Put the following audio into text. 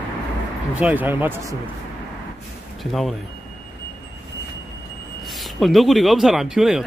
무사히 잘 마쳤습니다. 저 나오네요. 너구리가 엄살 안 피우네요.